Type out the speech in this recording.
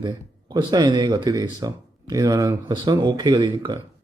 네. 코사인 A가 어떻게 돼 있어? 얘 말하는 것은 OK가 되니까요.